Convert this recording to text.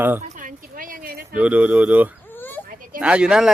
ภาษาอังกฤษว่ายังไงนะคะ ดูดูดูดู อยู่นั่นแหละ。